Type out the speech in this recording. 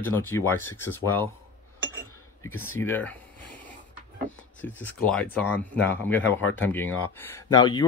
Original GY6 as well. You can see there. See, it just glides on. Now, I'm gonna have a hard time getting off. Now, you